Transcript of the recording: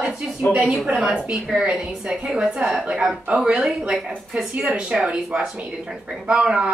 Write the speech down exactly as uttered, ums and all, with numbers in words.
It's just you. Then you put him on speaker, and then you say like, "Hey, what's up?" Like, I'm, oh really? Like, because he's at a show and he's watching me. He didn't turn his freaking phone off.